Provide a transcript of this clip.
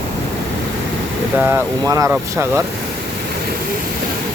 এটা ওমান আরব সাগর।